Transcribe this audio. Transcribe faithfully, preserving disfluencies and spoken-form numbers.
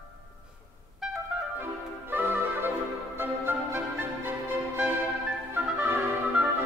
(no speech)